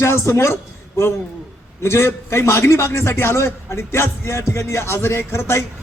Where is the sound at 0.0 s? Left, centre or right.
Left.